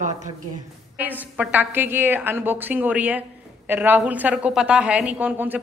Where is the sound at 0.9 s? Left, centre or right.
Centre.